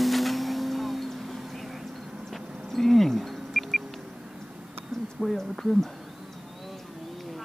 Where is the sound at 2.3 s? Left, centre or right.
Centre.